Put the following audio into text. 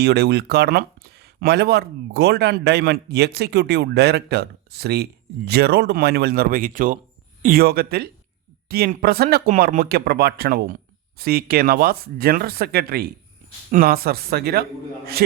യുടെ ഉദ്ഘാടനം Malabar gold and diamond executive director Shri Gerold manual നിർവഹിച്ചു. യോഗത്തിൽ TN. Prasannakumar മുഖ്യപ്രഭാഷണവും C K. Nawaz general secretary, Nasar Sagira.